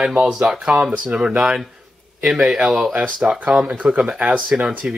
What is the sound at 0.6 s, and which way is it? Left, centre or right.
Speech, right.